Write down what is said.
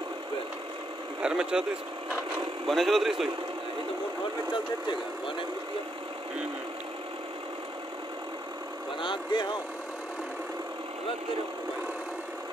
घर में चलत रहिस, बने चलत रहिस होही। ये तो मोर घर में चलते जगह बने होती है। बना के हाँ रख दे रे मोबाइल।